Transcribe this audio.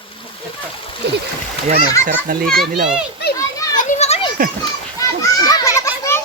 Ayan oh, sarap ng ligo nila oh. Ay, pwede ba kami? Palabas na.